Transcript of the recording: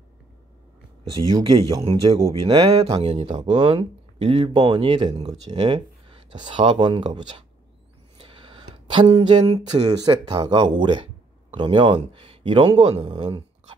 그래서 6의 0제곱이네. 당연히 답은 1번이 되는 거지. 자, 4번 가보자. 탄젠트 세타가 5래. 그러면 이런 거는